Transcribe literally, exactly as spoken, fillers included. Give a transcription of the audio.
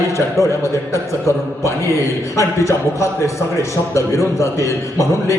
आईच्या डोळ्यामध्ये टच करून पाणी येईल आणि तिच्या मुखातले सगळे शब्द विरून जातील. म्हणून.